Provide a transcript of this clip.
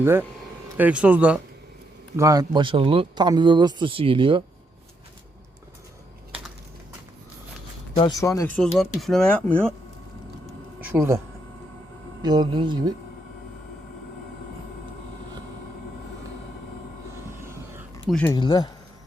Egzoz da gayet başarılı. Tam bir Webasto sesi geliyor. Ya şu an egzozdan üfleme yapmıyor. Şurada. Gördüğünüz gibi. Bu şekilde.